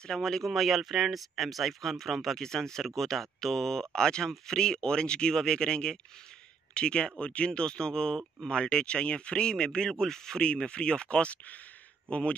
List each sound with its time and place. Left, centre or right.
0.0 s speech: centre
0.5 s speech: centre; by 12.4 s left